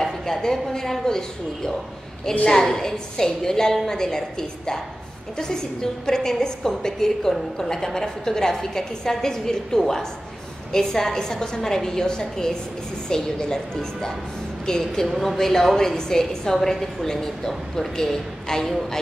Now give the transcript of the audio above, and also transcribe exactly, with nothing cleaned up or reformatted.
Debe poner algo de suyo, el, el sello. El sello, el alma del artista. Entonces, si tú pretendes competir con, con la cámara fotográfica, quizás desvirtúas esa, esa cosa maravillosa que es ese sello del artista, que, que uno ve la obra y dice: "Esa obra es de fulanito", porque hay, hay.